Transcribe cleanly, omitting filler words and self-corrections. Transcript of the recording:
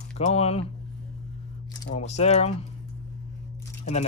Going. We're almost there. And then